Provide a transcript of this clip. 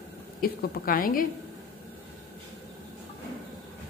इसको पकाएंगे।